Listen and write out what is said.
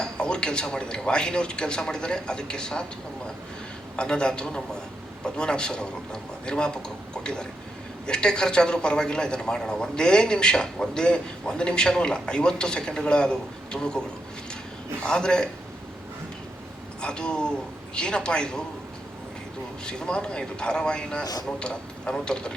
ಅವ್ರು ಕೆಲಸ ಮಾಡಿದ್ದಾರೆ, ವಾಹಿನಿಯವ್ರು ಕೆಲಸ ಮಾಡಿದ್ದಾರೆ. ಅದಕ್ಕೆ ಸಾಥ್ ನಮ್ಮ ಅನ್ನದಾತರು, ನಮ್ಮ ಪದ್ಮನಾಭ ಸರ್ ಅವರು, ನಮ್ಮ ನಿರ್ಮಾಪಕರು ಕೊಟ್ಟಿದ್ದಾರೆ. ಎಷ್ಟೇ ಖರ್ಚಾದರೂ ಪರವಾಗಿಲ್ಲ, ಇದನ್ನು ಮಾಡೋಣ. ಒಂದೇ ನಿಮಿಷ, ಒಂದು ನಿಮಿಷನೂ ಅಲ್ಲ, 50 ಸೆಕೆಂಡ್ಗಳ ಅದು ತುಣುಕುಗಳು. ಆದರೆ ಅದು ಏನಪ್ಪ ಇದು, ಇದು ಸಿನಿಮಾನ, ಇದು ಧಾರಾವಾಹಿನ ಅನ್ನೋ ಥರದಲ್ಲಿ.